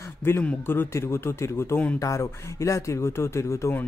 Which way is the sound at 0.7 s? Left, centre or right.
Left.